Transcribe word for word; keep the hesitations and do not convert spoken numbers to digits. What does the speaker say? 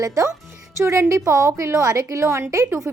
చూడండి, పావు కిలో అరకిలో అంటే టూ.